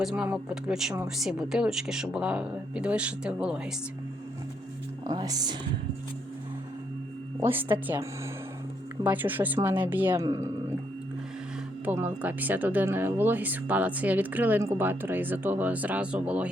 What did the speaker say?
Візьмемо, підключимо всі бутилочки, щоб була підвищити вологість. Ось. Ось таке. Бачу, щось в мене б'є помилка. 51 вологість впала. Це я відкрила інкубатора і за того зразу вологість.